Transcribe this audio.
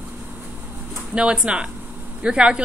No, it's not. Your calculator.